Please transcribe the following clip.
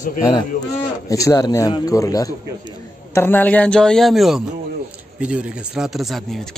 Mana ichlarini ham ko'ringlar. Tirnalgan joyi ham yo'qmi? Video registrator, задний вид.